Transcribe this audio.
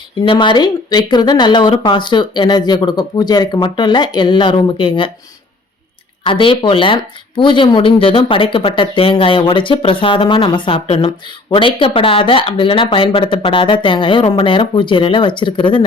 இந்த மாதிரி வைக்கிறது நல்ல ஒரு பாசிட்டிவ் எனர்ஜியை கொடுக்கும். பூஜை அறைக்கு மட்டும் இல்லை, எல்லா ரூமுக்கேங்க. அதே போல் பூஜை முடிஞ்சதும் படைக்கப்பட்ட தேங்காயை உடைச்சி பிரசாதமாக நம்ம சாப்பிடணும். உடைக்கப்படாத அப்படி இல்லைன்னா பயன்படுத்தப்படாத தேங்காயை ரொம்ப நேரம் பூஜை அறையில் வச்சிருக்கிறது.